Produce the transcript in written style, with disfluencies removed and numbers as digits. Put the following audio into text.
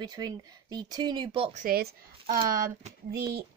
Between the two new boxes, the